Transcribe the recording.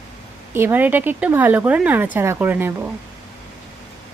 এবার এটাকে একটু ভালো করে নাড়াচাড়া করে নেব।